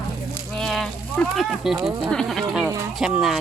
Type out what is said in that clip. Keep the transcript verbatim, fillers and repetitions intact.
แม่ ชำนาญ